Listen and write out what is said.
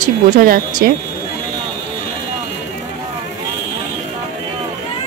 বোঝা যাচ্ছে।